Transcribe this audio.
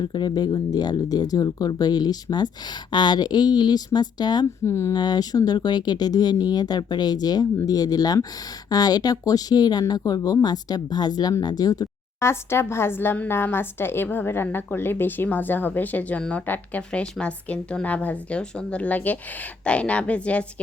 করে বেগুন দিয়ে আলু দিয়ে ঝোল করবো ইলিশ মাছ। আর এই ইলিশ মাছটা সুন্দর করে কেটে ধুয়ে নিয়ে তারপরে এই যে দিয়ে দিলাম। এটা কষিয়েই রান্না করব, মাছটা ভাজলাম না, যেহেতু মাছটা ভাজলাম না, মাছটা এভাবে রান্না করলে বেশি মজা হবে, সেজন্য টাটকা ফ্রেশ মাছ কিন্তু না ভাজলেও সুন্দর লাগে, তাই না ভেজে আজকে।